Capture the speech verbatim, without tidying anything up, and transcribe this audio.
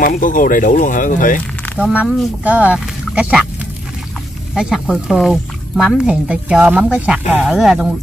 Mắm có khô đầy đủ luôn hả cô Thủy? Có mắm, có cá sặc, cá sặc phơi khô. Mắm thì người ta cho mắm cá sặc ở.